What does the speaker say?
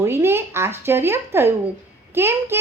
જોઈને આશ્ચર્ય થયું, કેમ કે.